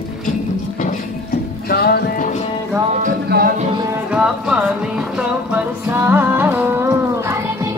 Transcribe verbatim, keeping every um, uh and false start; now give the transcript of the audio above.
काले मेघा काले मेघा पानी तो बरसाओ।